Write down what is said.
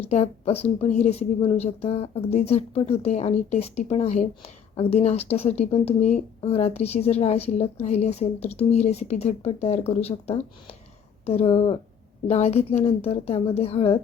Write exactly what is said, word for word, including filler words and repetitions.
त्यापासून पण ही रेसिपी बनवू शकता. अगदी झटपट होते आणि टेस्टी पण आहे. अगदी नाश्त्यासाठी पण तुम्ही रात्रीची जर डाळ शिल्लक राहिली असेल तर तुम्ही ही रेसिपी झटपट तयार करू शकता. तर डाळ घेतल्यानंतर त्यामध्ये हळद.